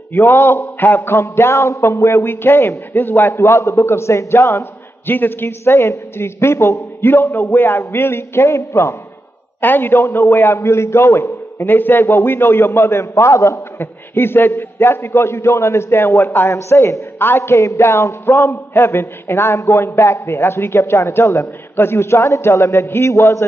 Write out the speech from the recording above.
You all have come down from where we came. This is why throughout the book of St. John, Jesus keeps saying to these people, you don't know where I really came from, and you don't know where I'm really going. And they said, well, we know your mother and father. He said, that's because you don't understand what I am saying. I came down from heaven and I am going back there. That's what he kept trying to tell them, because he was trying to tell them that he was a